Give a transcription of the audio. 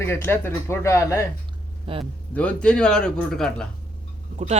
घेतल्या तर रिपोर्ट आलाय. 2-3 वेळा रिपोर्ट काढला. कुठं?